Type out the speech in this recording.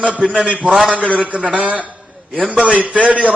பின்னணி புராணங்கள் இருக்கின்றன என்பதை தேடி.